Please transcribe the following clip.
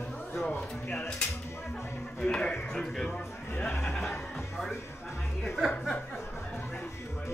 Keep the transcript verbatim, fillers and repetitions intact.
So. Got it. You got That's good. Yeah. Pardon?